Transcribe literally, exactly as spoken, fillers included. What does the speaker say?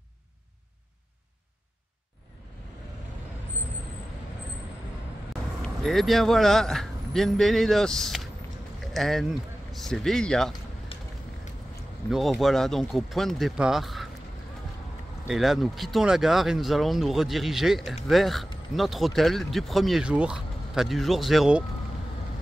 Et bien voilà, bienvenidos en Sevilla. Nous revoilà donc au point de départ. Et là, nous quittons la gare et nous allons nous rediriger vers notre hôtel du premier jour, enfin du jour zéro.